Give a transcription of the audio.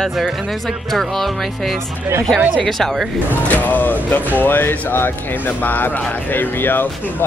Desert, and there's dirt all over my face. I can't wait to take a shower. Yo, the boys came to Mob Cafe Rio.